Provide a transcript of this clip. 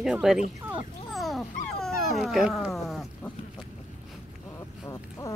You go, buddy. There you go.